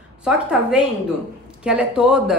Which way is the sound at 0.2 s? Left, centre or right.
Centre.